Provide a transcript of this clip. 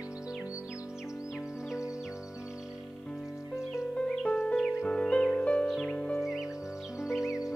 (no speech)